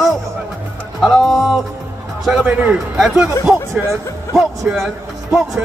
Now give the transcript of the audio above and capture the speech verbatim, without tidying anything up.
Hello，帅哥美女，来做一个碰拳，碰拳，碰拳。